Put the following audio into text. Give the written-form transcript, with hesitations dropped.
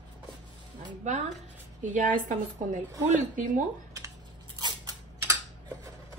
Ahí va. Y ya estamos con el último.